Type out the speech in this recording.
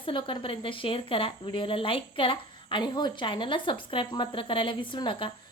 लोकांपर्यंत शेअर करा, व्हिडिओला लाईक करा आणि हो, चॅनलला सबस्क्राईब मात्र करायला विसरू नका.